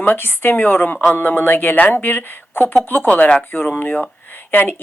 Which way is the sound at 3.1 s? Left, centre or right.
Left.